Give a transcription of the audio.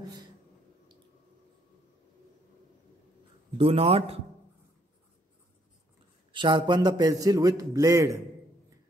Do not sharpen the pencil with blade.